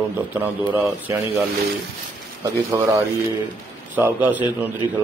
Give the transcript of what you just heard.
دفتراں دورہ، سیانی گل اے۔ اگے خبر آ رہی اے، سابقہ صحت منتری۔